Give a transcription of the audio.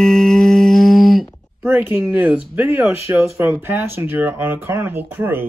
Breaking news. Video shows from a passenger on a Carnival cruise.